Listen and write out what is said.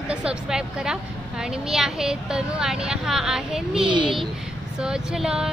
तर सबस्क्राईब करा. आणि मी आहे तनू आणि हा आहे नील. सो चलो.